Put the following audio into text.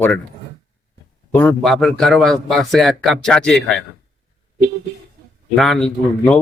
করে না, কোনো বাপের কারো পাশ থেকে এক কাপ চা চেয়ে খায় না। না।